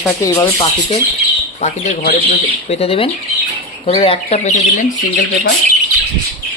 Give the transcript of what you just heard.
থাকে এইভাবে পাখিদের ঘরে পেতে দেবেন। ধরো একটা পেতে দিলেন সিঙ্গেল পেপার।